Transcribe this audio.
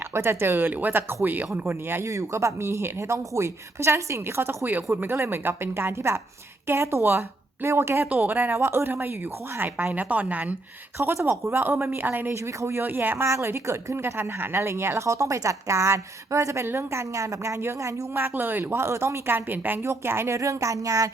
ว่าจะเจอหรือว่าจะคุยกับคนคนนี้อยู่ๆก็แบบมีเหตุให้ต้องคุย เพราะฉะนั้นสิ่งที่เขาจะคุยกับคุณมันก็เลยเหมือนกับเป็นการที่แบบแก้ตัวเรียกว่าแก้ตัวก็ได้นะว่าเออทำไมอยู่ๆเขาหายไปนะตอนนั้นเขาก็จะบอกคุณว่าเออมันมีอะไรในชีวิตเขาเยอะแยะมากเลยที่เกิดขึ้นกระทันหันอะไรเงี้ยแล้วเขาต้องไปจัดการไม่ว่าจะเป็นเรื่องการงานแบบงานเยอะงานยุ่งมากเลย หรือว่าเออต้องมีการเปลี่ยนแปลงโยกย้ายในเรื่องการงาน